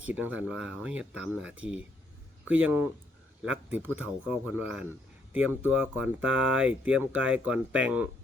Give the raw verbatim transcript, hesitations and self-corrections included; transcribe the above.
คิดจั่งซั้นว่าเราเฮ็ดตามหน้าที่ คือจั่งหลักที่ผู้เฒ่าเก่าเพิ่นว่าหั้นเตรียมตัวก่อนตาย เตรียมกายก่อนแต่ง